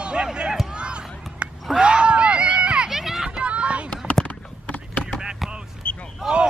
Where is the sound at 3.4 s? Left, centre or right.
Right.